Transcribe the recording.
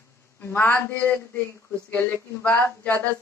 माँ दे देगी खुशियाँ, लेकिन बाप ज्यादा।